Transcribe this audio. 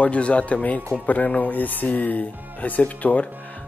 Pode usar também comprando esse receptor.